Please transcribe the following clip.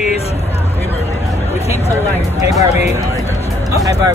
We came to life. Hey Barbie. Hi Barbie.